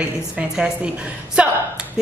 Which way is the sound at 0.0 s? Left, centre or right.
Centre.